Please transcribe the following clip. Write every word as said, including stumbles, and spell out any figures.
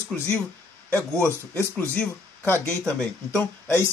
Exclusivo é gosto. Exclusivo, caguei também. Então é isso.